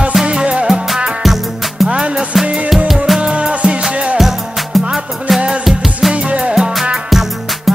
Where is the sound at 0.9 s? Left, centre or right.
Centre.